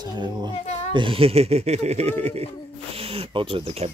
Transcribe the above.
So I'll turn the camera.